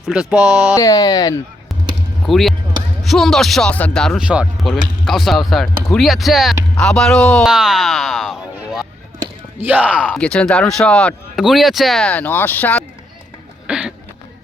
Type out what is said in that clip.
Full toss বল ঘুরিয়ে সুন্দর shot, দারুণ শট করবেন কাউসার ঘুরিয়েছে আবারও, ইয়া গেছেন, দারুণ শট ঘুরিয়েছেন, অসাধারণ।